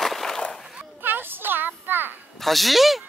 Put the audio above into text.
다시 아빠. 다시?